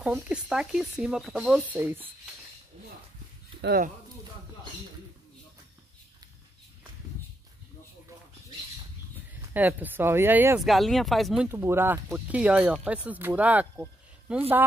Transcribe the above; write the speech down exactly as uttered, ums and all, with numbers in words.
Como que está aqui em cima para vocês. Ah. É, pessoal, e aí as galinhas faz muito buraco aqui, olha, ó, faz esses buracos, não dá.